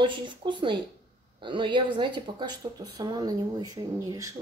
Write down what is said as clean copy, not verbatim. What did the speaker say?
Очень вкусный, но я, вы знаете, пока что-то сама на него еще не решила.